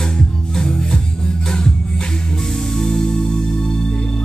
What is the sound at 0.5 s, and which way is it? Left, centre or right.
Music, left.